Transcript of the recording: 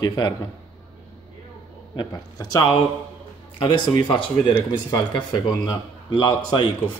Ferma. È partita. Ciao! Adesso vi faccio vedere come si fa il caffè con la Saeco